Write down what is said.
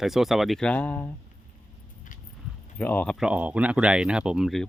ไทโซสวัสดีครับ ระออครับระออคุณอาคุณใดนะครับผมหรือ